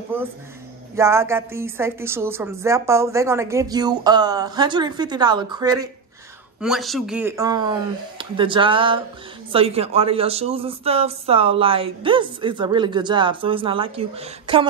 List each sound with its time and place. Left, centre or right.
0.1 s a man's voice: centre
6.6 s a man's voice: centre